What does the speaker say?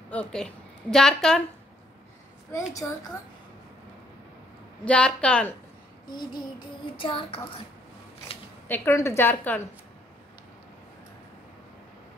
Okay. Jharkhand. Where Jharkhand? Jharkhand. D D D Jharkhand. ఎక్కడుంటుంది జార్ఖండ్?